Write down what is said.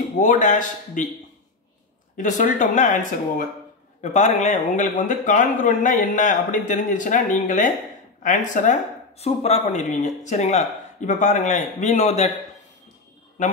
O dash D. இதை சொல்லிட்டோம்னா answer over. இப்போ பாருங்களேன், உங்களுக்கு வந்து கான்க்ருவன்ட்னா என்ன அப்படின்னு தெரிஞ்சிருச்சுன்னா நீங்களே ஆன்சரை சூப்பராக பண்ணிடுவீங்க. சரிங்களா? இப்போ பாருங்களேன், we know that.